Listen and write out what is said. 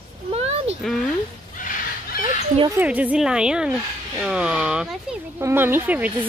Mommy. Your favorite is the lion. Aww. My favorite is Mommy's favorite is